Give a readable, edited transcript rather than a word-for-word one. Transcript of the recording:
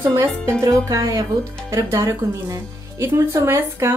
Mulțumesc pentru că ai avut răbdare cu mine. Îți mulțumesc că